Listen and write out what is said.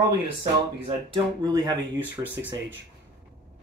Probably going to sell it because I don't really have a use for a 6H.